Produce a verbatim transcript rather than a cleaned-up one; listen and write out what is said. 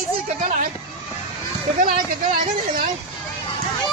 一次，哥哥来，哥哥来，哥哥来，快点来。